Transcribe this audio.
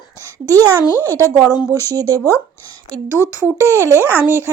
দিয়ে আমি এটা গরম বসিয়ে দেব। দুধ ফুটে এলে আমি এখানে।